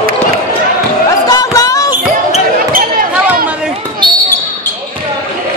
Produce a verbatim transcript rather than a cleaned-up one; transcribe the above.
Let's go, Rose! Hello, mother.